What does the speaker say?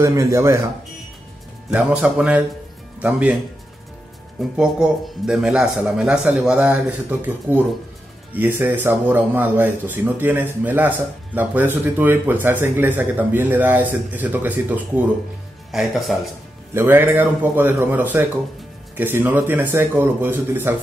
De miel de abeja. Le vamos a poner también un poco de melaza. La melaza le va a dar ese toque oscuro y ese sabor ahumado a esto. Si no tienes melaza, la puedes sustituir por salsa inglesa, que también le da ese toquecito oscuro a esta salsa. Le voy a agregar un poco de romero seco, que si no lo tienes seco lo puedes utilizar.